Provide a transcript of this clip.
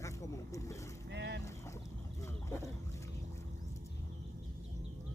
คักก็มองพุ่นเลย แม่น เออ